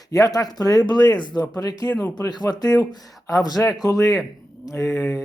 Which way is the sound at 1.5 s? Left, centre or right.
Left.